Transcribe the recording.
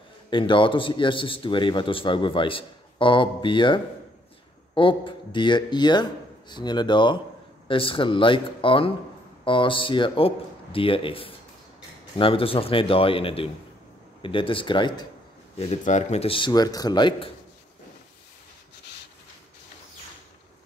En daar het ons die eerste storie wat ons wou bewys. AB op DE, sien julle daar, is gelyk aan AC op DF. Nou moet ons nog net daai ene doen. En dit is great. Ja, dit werk met 'n soort gelyk.